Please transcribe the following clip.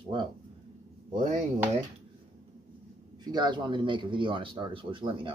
Well. But anyway, if you guys want me to make a video on a starter switch, let me know.